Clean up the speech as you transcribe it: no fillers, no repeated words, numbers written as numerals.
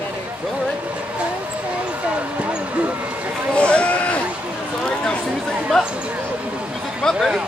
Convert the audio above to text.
All right. It's all right. It's all right. Now, as soon as they come up, ready?